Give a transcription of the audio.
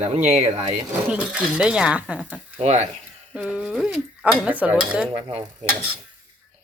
แต่มันแย่กับไร กินได้หยา ว้าย เอ้ยเอาให้มันสลดเด้อ วัดเฮานี่ครับ